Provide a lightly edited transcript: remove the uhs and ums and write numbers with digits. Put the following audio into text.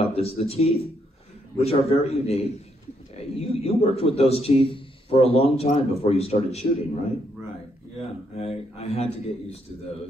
This, the teeth, which are very unique. You worked with those teeth for a long time before you started shooting, right? Right, yeah. I had to get used to those.